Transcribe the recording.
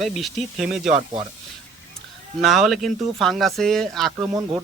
বৃষ্টি থেমে যাওয়ার পর, না হলে কিন্তু ফাঙ্গাসে আক্রমণ।